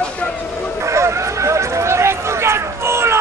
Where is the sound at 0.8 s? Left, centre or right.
Right.